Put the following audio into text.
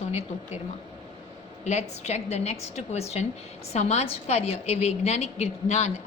1973માં. Let's check the next question. સમાજ કાર્ય એ વૈજ્ઞાનિક જ્ઞાન.